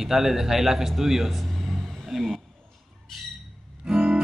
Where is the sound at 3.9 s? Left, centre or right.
Centre.